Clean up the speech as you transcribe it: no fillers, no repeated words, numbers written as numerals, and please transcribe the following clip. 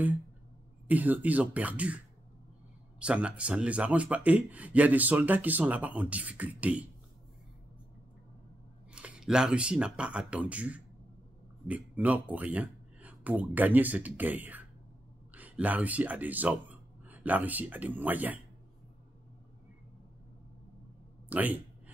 Ils ont perdu. Ça ne les arrange pas. Et il y a des soldats qui sont là-bas en difficulté. La Russie n'a pas attendu les Nord-Coréens pour gagner cette guerre. La Russie a des hommes. La Russie a des moyens. Oui.